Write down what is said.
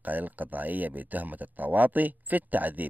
القضائية بتهمة التواطي في التعذيب.